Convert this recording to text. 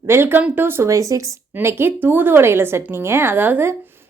Welcome to Suvai 6. இன்னைக்கு தூதுவளை இலை சட்னிங்க. அதாவது